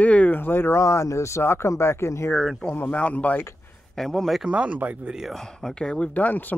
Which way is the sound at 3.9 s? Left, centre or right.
Centre.